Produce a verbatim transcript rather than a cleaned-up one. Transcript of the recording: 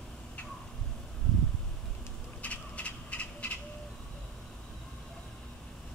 (no speech)